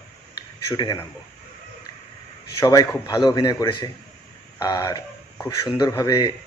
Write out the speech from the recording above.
শুটিংয়ে নামবো। সবাই খুব ভালো অভিনয় করেছে আর খুব সুন্দরভাবে।